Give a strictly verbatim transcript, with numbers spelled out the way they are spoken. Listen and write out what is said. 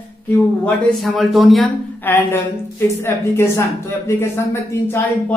कि what is Hamiltonian and its application. तो application में तीन चार।